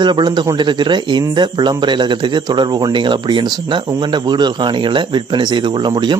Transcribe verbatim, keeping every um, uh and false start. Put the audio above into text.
இதில் விழுந்து கொண்டிருக்கிற இந்த விளம்பர இலக்கத்துக்கு தொடர்பு கொண்டீங்க அப்படின்னு சொன்னால் உங்களோட வீடுகள் காணிகளை விற்பனை செய்து கொள்ள முடியும்.